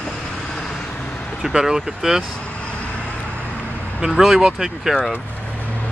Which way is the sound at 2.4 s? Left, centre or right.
Left.